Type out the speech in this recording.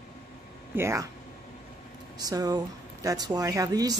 Yeah. So that's why I have these.